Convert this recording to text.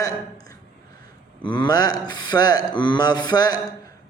ம ஃப மஃப.